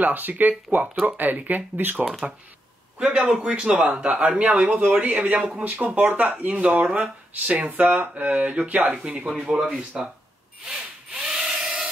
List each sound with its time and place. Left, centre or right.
0.0 s speech: right
3.3 s speech: centre; by 8.9 s right
9.2 s speech: centre
10.7 s wood: centre
11.2 s a sound: centre